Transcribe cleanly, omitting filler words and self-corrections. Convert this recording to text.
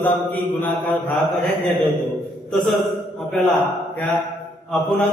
वजाबाकी, गुणाकार, भागाकार ह्या क्रिया करतो. तसंच आपल्याला ह्या अपूर्णांक.